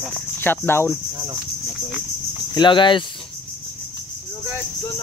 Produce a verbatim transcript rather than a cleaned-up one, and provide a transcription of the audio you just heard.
Shut down. Hello guys. Hello guys, doon.